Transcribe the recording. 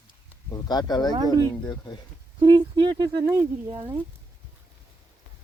કાંટા લાગ્યો ને એમ દેખાય. 30 હેઠી તો નહીં જ રહ્યા નહીં.